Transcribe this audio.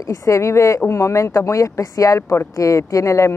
Y se vive un momento muy especial porque tiene la